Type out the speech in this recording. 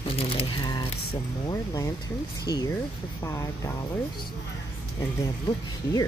And then they have some more lanterns here for $5. And then look here.